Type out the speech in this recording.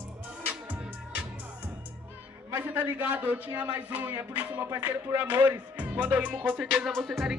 Mas cê tá ligado, eu tinha mais um, e é por isso, meu parceiro, por amores. Quando eu rimo, com certeza você tá ligado.